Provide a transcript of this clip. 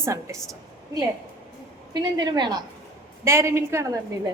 ആണ് ഇഷ്ടം ഇല്ലേ? പിന്നെ എന്തേലും വേണം? ഡയറി മിൽക്ക് വേണമെന്ന് പറഞ്ഞില്ലേ?